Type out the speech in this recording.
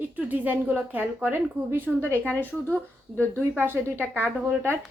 একটু ডিজাইনগুলো খেয়াল করেন, খুবই সুন্দর। এখানে শুধু দুই পাশে দুইটা কার্ড হোল্ডার।